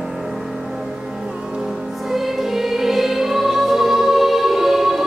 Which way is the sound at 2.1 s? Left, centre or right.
Centre.